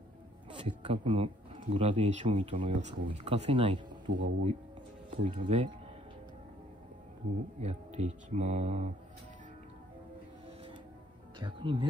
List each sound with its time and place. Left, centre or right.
0.5 s speech: right
7.6 s speech: right
11.3 s speech: right